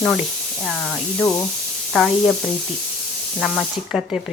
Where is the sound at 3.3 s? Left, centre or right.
Centre.